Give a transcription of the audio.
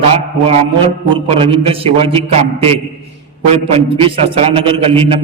व अमोल उर्फ रवींद्र शिवाजी कामटे, वय 25, आसरानगर गल्ली.